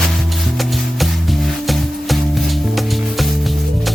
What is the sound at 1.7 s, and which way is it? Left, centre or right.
Music, centre.